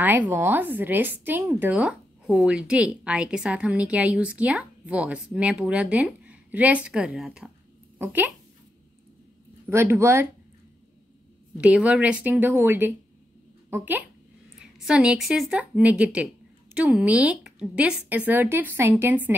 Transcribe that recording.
I was resting the whole day. I के साथ हमने क्या use किया? Was. मैं पूरा दिन rest कर रहा था. Okay. With were, they were resting the whole day. Okay. So next is the negative. To make this assertive sentence.